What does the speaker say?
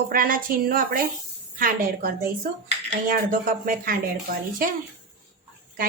કોપરાના છીણનો આપણે ખાંડ એડ કરી દઈશું. અહીંયા અડધો કપ મેં ખાંડ એડ કરી છે. કારણ